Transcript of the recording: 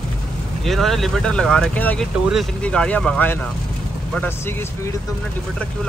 ये इन्होंने लिमिटर लगा रखे हैं ताकि टूरिस्ट इनकी गाड़ियाँ भगाए ना, बट 80 की स्पीड तुमने लिमिटर क्यों?